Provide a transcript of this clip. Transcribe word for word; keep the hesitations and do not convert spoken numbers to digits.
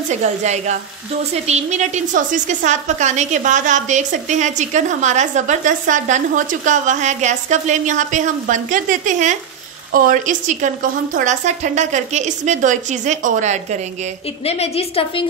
से गल जाएगा। दो से तीन मिनट इन सॉसेस के साथ पकाने के बाद आप देख सकते हैं चिकन हमारा ज़बरदस्त सा डन हो चुका हुआ है। गैस का फ्लेम यहाँ पे हम बंद कर देते हैं और इस चिकन को हम थोड़ा सा ठंडा करके इसमें दो एक चीज़ें और ऐड करेंगे। इतने में जी स्टफिंग।